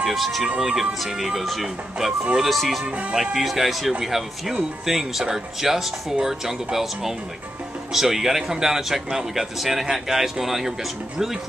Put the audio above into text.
Gifts that you can only get at the San Diego Zoo. But for the season, like these guys here, we have a few things that are just for Jungle Bells only. So you got to come down and check them out. We got the Santa hat guys going on here. We got some really cool.